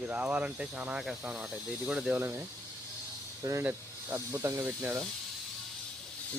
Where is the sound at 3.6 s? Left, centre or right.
Right.